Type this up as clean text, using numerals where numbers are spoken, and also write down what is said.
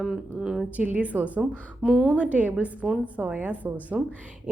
Chilli സോസും 3 table spoon soya സോസും.